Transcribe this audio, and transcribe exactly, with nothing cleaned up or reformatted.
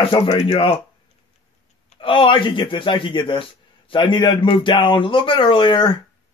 Castlevania. Oh, I can get this. I can get this. So I needed to move down a little bit earlier.